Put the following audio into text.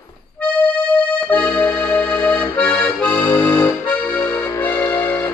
(no speech)